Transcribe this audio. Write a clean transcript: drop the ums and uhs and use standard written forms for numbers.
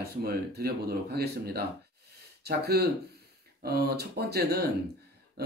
말씀을 드려보도록 하겠습니다. 자, 첫 번째는